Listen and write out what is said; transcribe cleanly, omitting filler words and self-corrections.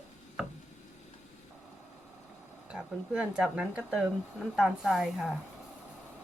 ค่ะเพื่อนๆจากนั้นก็เติมน้ำตาลทรายค่ะ